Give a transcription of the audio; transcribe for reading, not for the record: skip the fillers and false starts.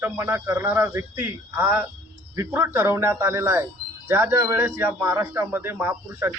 विटंबना करणारा व्यक्ती हा विकृत ठरवण्यात आलेला आहे. ज्या ज्या वेळेस या महाराष्ट्रामध्ये महापुरुषांची.